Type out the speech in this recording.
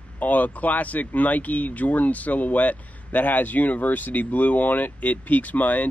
A classic Nike Jordan silhouette that has university blue on it. It piques my